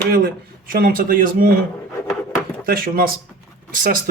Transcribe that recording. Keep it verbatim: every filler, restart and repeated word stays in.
Що нам це дає змогу? Те, що в нас все стоїть.